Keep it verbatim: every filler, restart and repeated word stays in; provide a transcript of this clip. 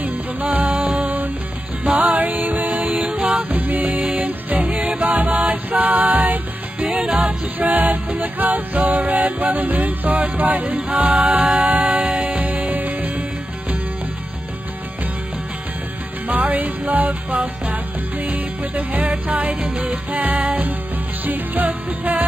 Alone. Mari, will you walk with me and stay here by my side? Fear not to tread from the clouds so red while the moon soars bright and high. Mari's love falls fast asleep with her hair tied in his hand. She strokes his hair.